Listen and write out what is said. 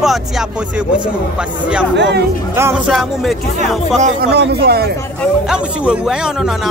Ɔte apɔ sɛ emu si wo kwasiafoɔ. Na ɔmo so mo make small fucking comment. Ɔmo so ɔyɛ dɛ. Ɛmo si wo ewu ɛyɛ ɔno na.